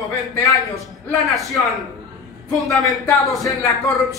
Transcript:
20 años la nación, fundamentados en la corrupción.